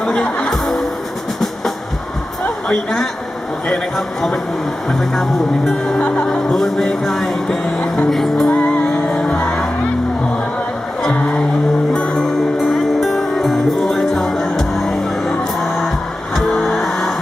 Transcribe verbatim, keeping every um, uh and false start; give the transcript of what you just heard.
เมื่อกี้ เอาอีกนะฮะ โอเคนะครับเขาเป็นไม่ค่อยกล้าพูดนะครับ พูดไม่ค่อยเก่ง หมดใจ ถ้ารู้ว่าชอบอะไร จะ หา